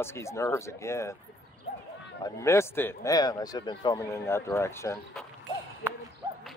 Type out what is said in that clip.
Huskies' nerves again. I missed it. Man, I should have been filming in that direction.